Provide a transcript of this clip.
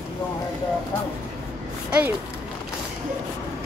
You don't have that account. Anyway.